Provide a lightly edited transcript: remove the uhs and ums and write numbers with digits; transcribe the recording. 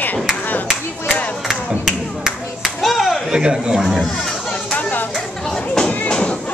What we got going here?